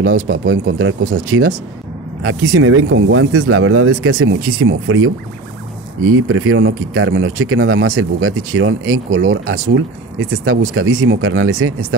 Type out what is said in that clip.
Lados para poder encontrar cosas chidas. Aquí si me ven con guantes, la verdad es que hace muchísimo frío y prefiero no quitármelos. Chequen nada más el Bugatti Chiron en color azul. Este está buscadísimo, carnales, ¿eh? Está